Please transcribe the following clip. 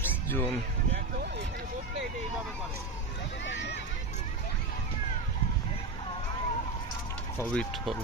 Zone. Hobbit hole.